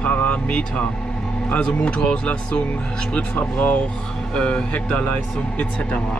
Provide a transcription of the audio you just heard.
Parameter. Also Motorauslastung, Spritverbrauch, Hektarleistung etc.